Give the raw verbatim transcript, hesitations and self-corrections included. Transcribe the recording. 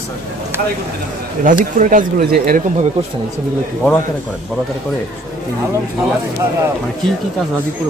রাজীবপুরের কাজগুলো যে এরকম ভাবে করছেন, এই ছবিগুলো একটু বড় আকারে করেন, বড় আকারে করে মানে কি কি কাজ রাজীবপুরে।